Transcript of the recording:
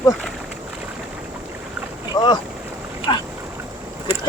Ba? Ah.